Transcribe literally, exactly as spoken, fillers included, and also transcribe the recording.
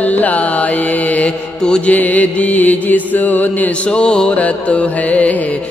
लाए, तुझे दी जिसने शोहरत है।